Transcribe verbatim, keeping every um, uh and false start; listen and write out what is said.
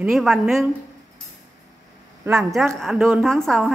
ทีนี้วันหนึ่ง หลังจากโดนทั้งเสา